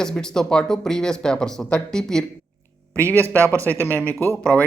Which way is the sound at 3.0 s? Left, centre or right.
Right.